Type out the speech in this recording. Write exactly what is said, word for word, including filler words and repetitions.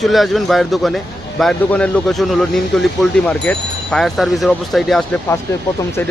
চলে আসবেন বাইরের দোকানে। বাইরের দোকানের লোকেশন হলো নিমতলি poultry market, fire সার্ভিসের অপর সাইডে আসলে ফার্স্টে প্রথম সাইডে।